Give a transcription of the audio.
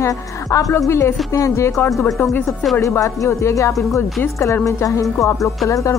हैं, आप लोग भी ले सकते हैं। जेकार्ड दुपट्टों की सबसे बड़ी बात ये होती है कि आप इनको जिस कलर में चाहें इनको आप लोग कलर।